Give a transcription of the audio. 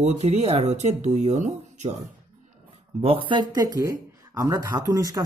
O3 আর হচ্ছে 2 অণু জল। বক্সাইট থেকে আমরা ধাতু নিষ্কাশন।